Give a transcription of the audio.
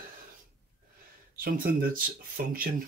Something that's function.